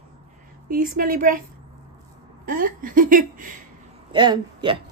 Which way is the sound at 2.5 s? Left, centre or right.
Right.